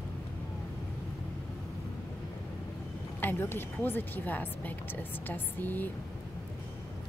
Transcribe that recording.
Ein wirklich positiver Aspekt ist, dass sie